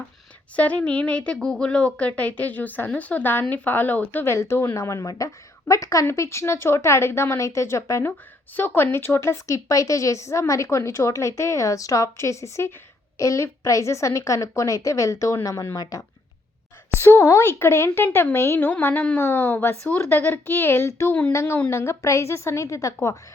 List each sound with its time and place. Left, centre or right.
0.5 s a woman's voice: centre; by 8.1 s left
8.5 s a woman's voice: left
16.9 s a woman's voice: left